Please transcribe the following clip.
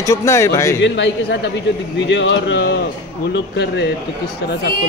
चुप ना है भाई। विवियन भाई के साथ अभी जो दिग्विजय और वो लोग कर रहे हैं, तो किस तरह से आपको?